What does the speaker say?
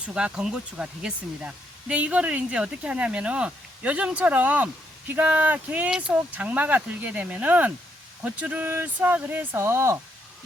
고추가 건고추가 되겠습니다. 근데 이거를 이제 어떻게 하냐면은 요즘처럼 비가 계속 장마가 들게 되면은 고추를 수확을 해서.